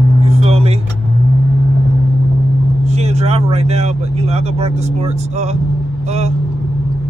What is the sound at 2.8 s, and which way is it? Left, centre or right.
Speech, centre.